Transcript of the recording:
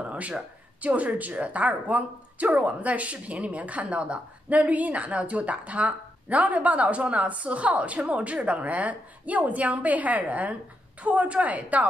能是就是指打耳光，就是我们在视频里面看到的，那绿衣男呢就打他。然后这报道说呢，此后陈某志等人又将被害人拖拽到。